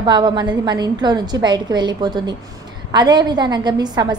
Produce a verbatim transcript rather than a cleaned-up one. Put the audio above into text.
ప్రభావం అనేది మన ఇంట్లో నుంచి బయటికి వెళ్ళిపోతుంది. అదే విధంగా మీ సమస్య.